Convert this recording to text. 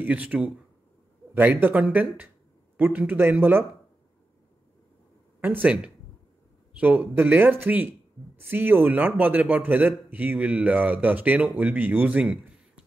Is to write the content, put into the envelope and send. So the layer 3 CEO will not bother about whether he will the steno will be using